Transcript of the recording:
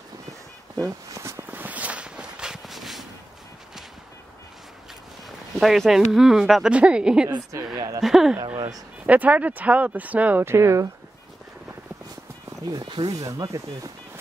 Yeah. I thought you were saying about the trees. Those two, yeah, that's what that was. It's hard to tell at the snow, too. Yeah. He was cruising. Look at this.